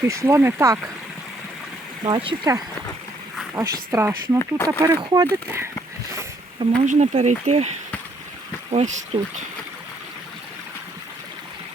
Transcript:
Пішло не так. Бачите? Аж страшно тут переходити. А можна перейти ось тут.